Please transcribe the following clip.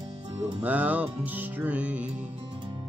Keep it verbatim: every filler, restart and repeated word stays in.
through a mountain stream.